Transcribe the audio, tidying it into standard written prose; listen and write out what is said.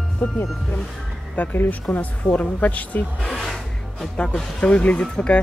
Тут нет, прям. Так, Илюшка у нас в форме почти. Вот так вот это выглядит пока.